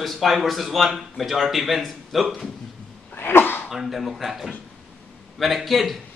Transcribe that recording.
It's 5 versus 1, majority wins. Nope. Undemocratic. When a kid